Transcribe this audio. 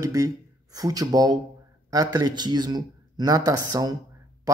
Rugby, futebol, atletismo, natação,